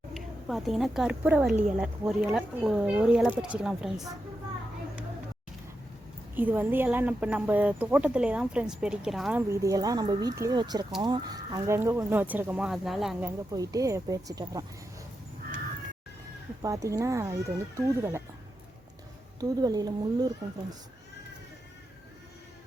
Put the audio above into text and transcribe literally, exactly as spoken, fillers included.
பார்த்தீங்கன்னா கற்பூரவள்ளி இலை ஒரு இலை ஒரு இலை பறிச்சிக்கலாம் ஃப்ரெண்ட்ஸ். இது வந்து எல்லாம் நம்ம நம்ம தோட்டத்திலே தான் ஃப்ரெண்ட்ஸ் பறிக்கிறோம். இது எல்லாம் நம்ம வீட்டிலேயே வச்சுருக்கோம். அங்கங்கே ஒன்று வச்சுருக்கோமா, அதனால அங்கங்கே போயிட்டு பறிச்சுட்டு வரோம். பார்த்தீங்கன்னா இது வந்து தூதுவளை. தூதுவளையில் முள் இருக்கும் ஃப்ரெண்ட்ஸ்.